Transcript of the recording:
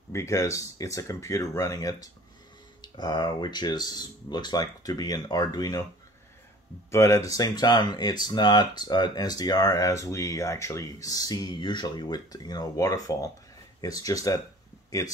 because it's a computer running it, which is looks like to be an Arduino. But at the same time, it's not an SDR as we actually see usually with, you know, waterfall. It's just that it's